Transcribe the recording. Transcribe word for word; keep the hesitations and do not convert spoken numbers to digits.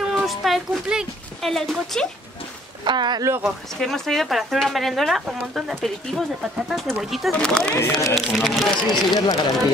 Para el cumple en el coche? Ah, luego, es que hemos traído para hacer una merendola un montón de aperitivos, de patatas, de bollitos, de goles. Casi enseñar la garantía.